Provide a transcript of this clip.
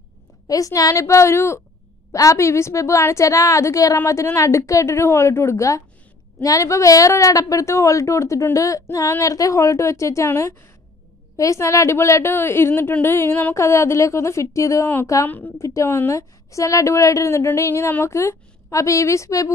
Guys, ഞാനിപ്പോൾ ഒരു ആ PVC pipe കാണിച്ചു തരാം. അത് കയറാൻ പാകത്തിന് നടുക്കായിട്ടൊരു ഹോളിട്ട് കൊടുക്കുക. ഞാനിപ്പോൾ വേറൊരു അടപ്പെടുത്ത് ഹോളിട്ട് കൊടുത്തിട്ടുണ്ട്. ഞാൻ നേരത്തെ ഹോളിട്ട് വെച്ചാണ്. ഗൈസ്, നല്ല അടിപൊളിയായിട്ട് ഇരുന്നിട്ടുണ്ട്. ഇനി നമുക്കത് അതിലേക്കൊന്ന് ഫിറ്റ് ചെയ്ത് നോക്കാം. ഫിറ്റ് വന്ന് നല്ല അടിപൊളിയായിട്ട് ഇരുന്നിട്ടുണ്ട്. ഇനി നമുക്ക് ആ PVC pipe.